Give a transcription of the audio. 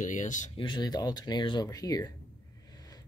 Usually the alternator's over here.